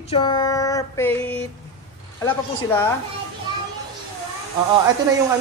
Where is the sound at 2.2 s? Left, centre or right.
Centre.